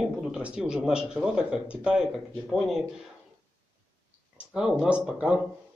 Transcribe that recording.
Будут расти уже в наших широтах, как в Китае, как в Японии. А у нас пока.